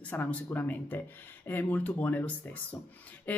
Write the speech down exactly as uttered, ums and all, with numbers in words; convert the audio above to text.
Saranno sicuramente eh, molto buone lo stesso.